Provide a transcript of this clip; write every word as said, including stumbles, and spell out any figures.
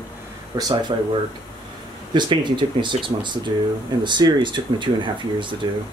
Or sci-fi work. This painting took me six months to do, and the series took me two and a half years to do.